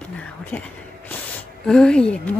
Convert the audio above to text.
หนาวแท้ เอ้ย เย็น